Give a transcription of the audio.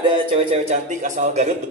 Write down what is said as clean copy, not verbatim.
Ada cewek-cewek cantik asal Garut.